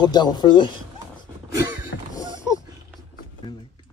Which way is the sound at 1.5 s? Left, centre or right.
Centre.